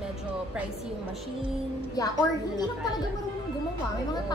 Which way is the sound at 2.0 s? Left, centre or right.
Centre.